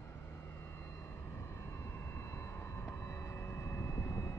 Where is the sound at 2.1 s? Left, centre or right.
Left.